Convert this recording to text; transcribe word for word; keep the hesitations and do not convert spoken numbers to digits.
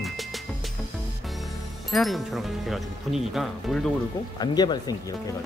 테라리움처럼 이렇게 돼가지고 분위기가 물도 흐르고 안개 발생기 이렇게 해가지고.